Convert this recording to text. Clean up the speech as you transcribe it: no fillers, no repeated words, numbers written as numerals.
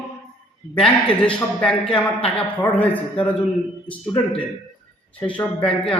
ব্যাংকে, যেসব ব্যাংকে আমার টাকা ফ্রড হয়েছে 13 জন স্টুডেন্টের, সেই সব ব্যাংকে।